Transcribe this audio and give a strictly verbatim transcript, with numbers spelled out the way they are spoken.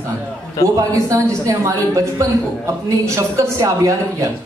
वो पाकिस्तान जिसने हमारे बचपन को अपनी शफकत से आबियार किया।